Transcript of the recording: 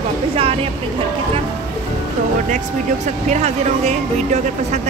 वापस जा रहे हैं अपने घर की तरफ। तो नेक्स्ट वीडियो के साथ फिर हाजिर होंगे। वीडियो अगर पसंद।